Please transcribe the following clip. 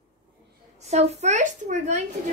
So first we're going to do